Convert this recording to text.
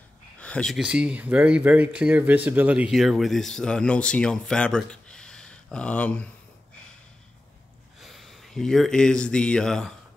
As you can see, very, very clear visibility here with this Nosean fabric. Here is the